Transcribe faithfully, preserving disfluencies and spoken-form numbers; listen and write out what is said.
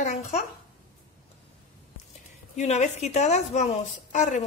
Naranja. Y una vez quitadas vamos a remover.